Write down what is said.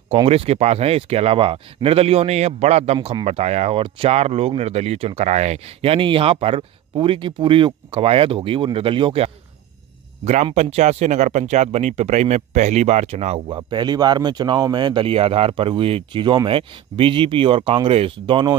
कांग्रेस के पास हैं। इसके अलावा निर्दलियों ने यह बड़ा दमखम बताया है और 4 लोग निर्दलीय चुनकर आए हैं, यानी यहाँ पर पूरी की पूरी कवायद होगी वो निर्दलियों के। ग्राम पंचायत से नगर पंचायत बनी पिपरई में पहली बार चुनाव हुआ। पहली बार में चुनाव में दलीय आधार पर हुई चीज़ों में बीजेपी और कांग्रेस दोनों।